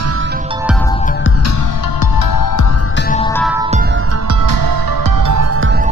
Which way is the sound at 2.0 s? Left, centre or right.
Left.